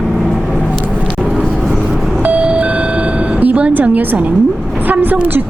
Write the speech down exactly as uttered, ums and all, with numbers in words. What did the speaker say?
이번 정류소는 삼송주.